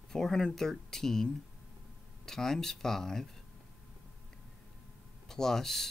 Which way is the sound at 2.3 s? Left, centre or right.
Centre.